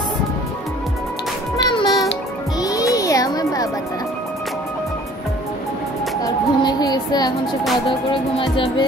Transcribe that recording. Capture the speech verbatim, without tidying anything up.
মাম্মা, ই আমার বাবাটা তার ঘুম এসে গেছে, এখন সে খাওয়া দাওয়া করে ঘুমায় যাবে।